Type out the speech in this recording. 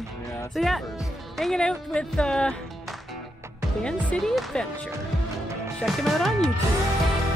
Yeah, so yeah, hanging out with Vancity Adventure. Check him out on YouTube.